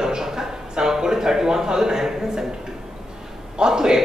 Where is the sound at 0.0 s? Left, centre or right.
Centre.